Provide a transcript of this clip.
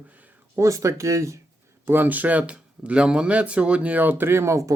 Ось такий планшет для монет сьогодні я отримав.